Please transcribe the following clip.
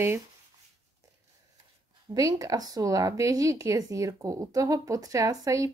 Bing a Sula běží k jezírku, u toho potřásají.